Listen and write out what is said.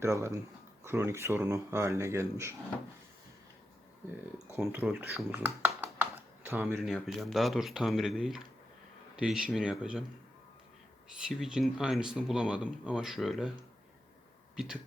Elektraların kronik sorunu haline gelmiş. Kontrol tuşumuzun tamirini yapacağım. Daha doğrusu tamiri değil, değişimini yapacağım. Switch'in aynısını bulamadım ama şöyle bir tık.